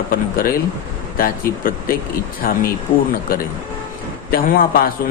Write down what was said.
अर्पण करेल त्याची प्रत्येक इच्छा मी पूर्ण करेन. तेव्हापासून.